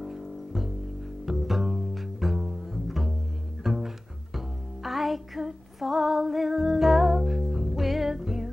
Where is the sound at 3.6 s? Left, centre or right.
Centre.